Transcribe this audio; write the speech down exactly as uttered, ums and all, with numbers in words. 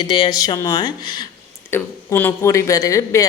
দেওয়ার সময় কোনো পরিবারের।